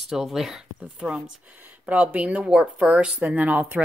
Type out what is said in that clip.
Still there, the thrums. But I'll beam the warp first, and then I'll thread.